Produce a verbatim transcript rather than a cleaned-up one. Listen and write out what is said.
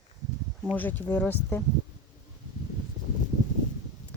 Можуть вирости.